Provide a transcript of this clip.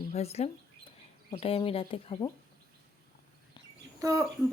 ভাজলাম, ওটাই আমি রাতে খাবো। তো।